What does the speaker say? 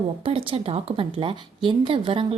ஒப்படைச்ச டாக்குமெண்ட்டில் எந்த விவரங்கள்.